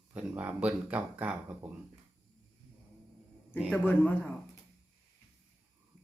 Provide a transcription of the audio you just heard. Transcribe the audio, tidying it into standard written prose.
เพิ่นว่าเบิ้ล99ครับผม เป็นตะเบิ่นบ่เฒ่า